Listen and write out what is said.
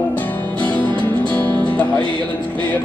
The Highlands clear.